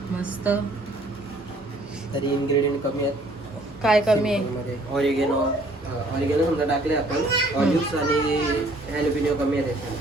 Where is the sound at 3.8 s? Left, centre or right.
Centre.